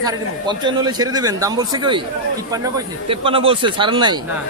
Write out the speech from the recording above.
55 হলে ছেড়ে দেবেন। দাম বলছে কি? 53 বলছে, ছাড়েন নাই।